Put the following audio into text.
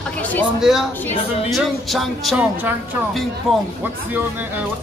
Okay, she's Wollen wir? Ching Chang Chong. Chang Chong. Ping Pong. What's your name?